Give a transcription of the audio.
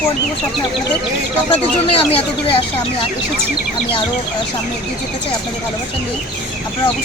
উপহার দেবো স্বপ্ন আপনাদের জন্যই আমি এত দূরে আসা, আমি এসেছি। আমি আরও সামনে এগিয়ে যেতে চাই আপনাদের ভালোবাসা নিয়ে। আপনারা অবশ্যই।